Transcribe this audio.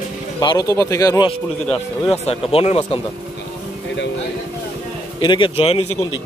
ভারতবা থেকে নুহাশপল্লী যেটা আসছে ওই রাস্তা একটা বনের মাঝখানটা, এটা কি জয়েন হয়েছে কোন দিক?